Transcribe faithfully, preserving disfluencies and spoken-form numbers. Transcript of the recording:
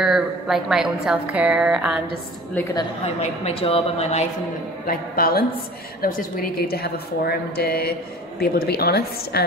Like my own self-care and just looking at how my, my job and my life and like balance, and it was just really good to have a forum to be able to be honest. And